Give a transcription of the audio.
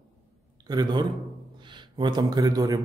Коридор. В этом коридоре.